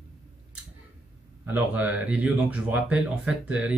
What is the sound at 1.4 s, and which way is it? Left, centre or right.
Speech, centre.